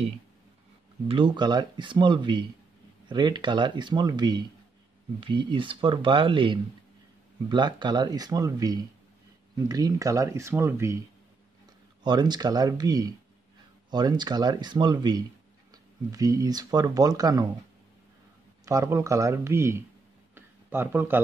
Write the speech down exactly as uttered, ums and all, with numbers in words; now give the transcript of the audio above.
Blue color small v, red color small v. V is for violin. Black color small v, green color small v, orange color V, orange color small v. V is for volcano. Purple color V, purple color.